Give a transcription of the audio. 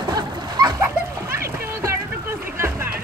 Ai, que eu agora não consigo andar.